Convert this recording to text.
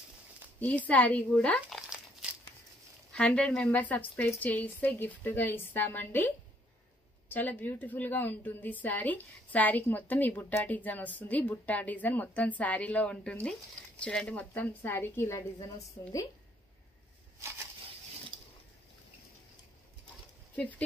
ఈ శారీ కూడా 100 members subscribe చేయిస్తే గిఫ్ట్గా ఇస్తామండి. చాలా బ్యూటిఫుల్గా ఉంటుంది శారీ. శారీకి మొత్తం ఈ బుట్టా డిజైన్ వస్తుంది. బుట్టా డిజైన్ మొత్తం శారీలో ఉంటుంది. చూడండి, మొత్తం శారీకి ఇలా డిజైన్ వస్తుంది. 50.